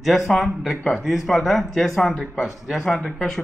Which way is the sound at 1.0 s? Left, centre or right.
Centre.